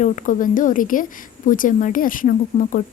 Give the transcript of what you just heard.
ಉಟ್ಕೊಬಂದು ಅವರಿಗೆ ಪೂಜೆ ಮಾಡಿ ಅರಿಶಿನ ಕುಂಕುಮ ಕೊಟ್ಟು.